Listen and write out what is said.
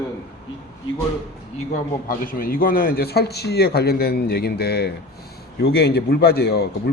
이거 한번 봐주시면, 이거는 이제 설치에 관련된 얘기인데, 요게 이제 물받이에요. 그러니까.